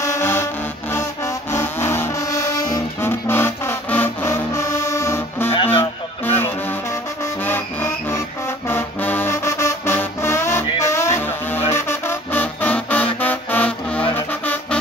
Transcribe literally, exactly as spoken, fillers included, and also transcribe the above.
Hand off up the middle. Gain of six on the play. Second and four for the Pilots.